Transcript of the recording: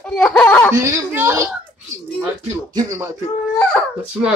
Give me my pillow. Give me my pillow. That's my